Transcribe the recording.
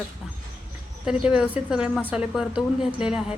शकता. तर इथे व्यवस्थित सगळे मसाले परतवून घेतलेले आहेत.